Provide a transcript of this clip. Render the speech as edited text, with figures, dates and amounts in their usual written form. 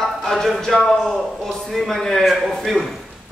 Adžarđa o snimanje o film.